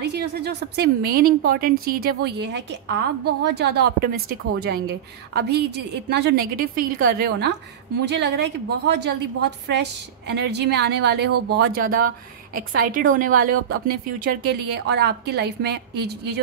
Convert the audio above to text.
चीज़ों से जो सबसे मेन इंपॉर्टेंट चीज़ है वो ये है कि आप बहुत ज़्यादा ऑप्टिमिस्टिक हो जाएंगे। अभी इतना जो नेगेटिव फील कर रहे हो ना, मुझे लग रहा है कि बहुत जल्दी बहुत फ्रेश एनर्जी में आने वाले हो, बहुत ज़्यादा एक्साइटेड होने वाले हो अपने फ्यूचर के लिए। और आपकी लाइफ में ये जो